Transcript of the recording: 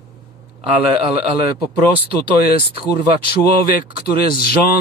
Ale po prostu to jest, kurwa, człowiek, który jest.